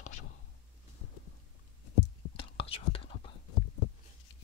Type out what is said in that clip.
닦아줘야 되나봐요.